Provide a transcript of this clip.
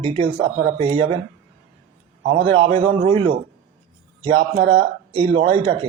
Details আপনারা পেয়ে যাবেন। আমাদের আবেদন রইল যে আপনারা এই লড়াইটাকে।